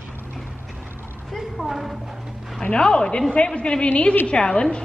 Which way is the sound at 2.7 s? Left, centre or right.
Left.